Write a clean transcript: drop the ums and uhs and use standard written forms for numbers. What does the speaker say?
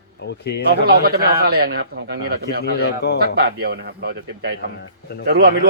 โอเค เราพวกเราก็จะไม่เอาค่าแรงนะครับของครั้งนี้เราจะไม่เอาค่าแรงสักบาทเดียวนะครับ เราจะเต็มใจทำ สนุก จะรั่วไม่รั่ว